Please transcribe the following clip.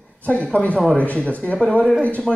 さっき神様の歴史ですけど、やっぱり我々一番